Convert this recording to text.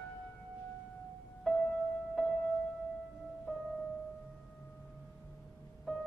(no speech)